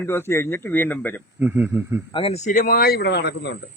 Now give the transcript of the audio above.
2 ദിവസം കഴിഞ്ഞിട്ട് വീണ്ടും വരും. അങ്ങനെ സ്ഥിരമായി ഇവിടെ നടക്കുന്നുണ്ട്.